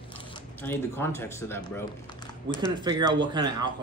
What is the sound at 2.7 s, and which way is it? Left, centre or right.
A man's voice, centre.